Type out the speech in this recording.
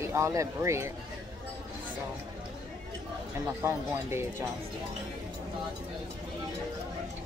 All that bread. So, and my phone going dead, y'all.